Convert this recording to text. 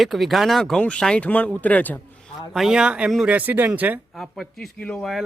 એક વીઘાના ઘઉં 60 મણ ઉતરે છે. અહીંયા એમનું રેસિડન્ટ છે. આ 25 કિલો વાયેલા.